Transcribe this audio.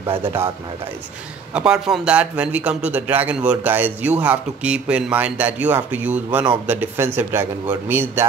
By the Darknite, guys. Apart from that, when we come to the Dragon Word, guys, you have to keep in mind that you have to use one of the defensive Dragon Word. Means that